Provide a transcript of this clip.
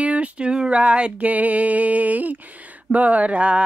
Used to ride gay, but I.